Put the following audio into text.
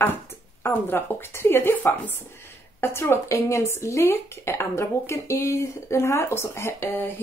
Att andra och tredje fanns. Jag tror att Ängelns lek är andra boken i den här och så.